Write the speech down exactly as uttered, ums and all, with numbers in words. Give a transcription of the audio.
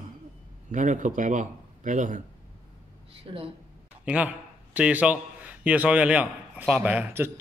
你看这可白吧，白得很。是的。你看这一烧，越烧越亮，发白。这。